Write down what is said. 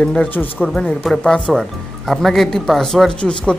Gender choose করবেন। এরপরে password, আপনাকে একটি পাসওয়ার্ড চুজ করতে।